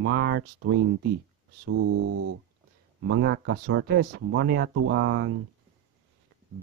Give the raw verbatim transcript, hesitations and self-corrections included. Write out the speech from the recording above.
March twenty. So mga kasortes, mo ni ato ang.